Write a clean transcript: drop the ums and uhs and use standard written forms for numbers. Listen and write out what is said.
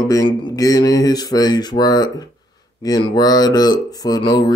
Been getting in his face, right, getting riled up for no reason.